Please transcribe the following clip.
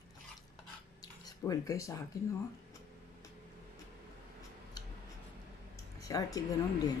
Spoiled kayo sa akin, no? Si Archie ganun din.